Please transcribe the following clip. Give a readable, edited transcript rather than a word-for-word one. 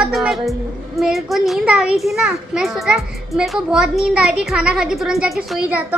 तो मेरे को नींद आ गई थी ना, मैं सोचा मेरे को बहुत नींद आई थी, खाना खा के तुरंत जाके सो ही जाता।